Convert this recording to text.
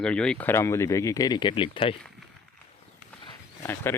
આગળ જોઈ ખરામ બધી ભેગી કરી કેટલીક થાય. આ કરી.